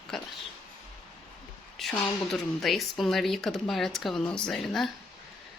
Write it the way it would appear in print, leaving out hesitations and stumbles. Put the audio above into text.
Bu kadar. Şu an bu durumdayız. Bunları yıkadım baharat kavanozlarına.